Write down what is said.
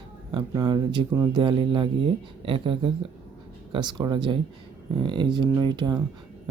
আপনার যে কোনো দেয়ালে লাগিয়ে একা একা কাজ করা যায়। এই জন্য এটা।